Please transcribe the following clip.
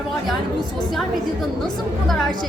Var. Yani bu sosyal medyada nasıl bu kadar her şey